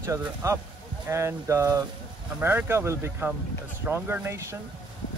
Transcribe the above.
Each other up, and America will become a stronger nation.